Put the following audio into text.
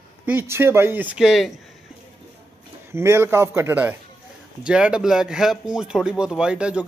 पीछे भाई इसके मेल काफ कटड़ा है, जेड ब्लैक है, पूंछ थोड़ी बहुत वाइट है जो।